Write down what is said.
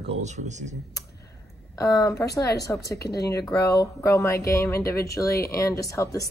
Goals for the season? Personally, I just hope to continue to grow my game individually and just help this